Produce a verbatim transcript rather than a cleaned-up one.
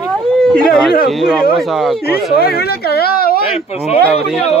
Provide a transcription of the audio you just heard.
Mira, mira, Aquí vamos a cocer una cagada hoy. Un cabrito.